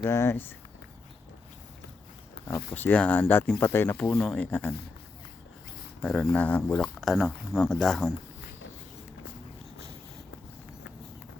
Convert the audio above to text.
Guys. Tapos yan, dating patay na puno, yan. Meron na bulak, ano, mga dahon.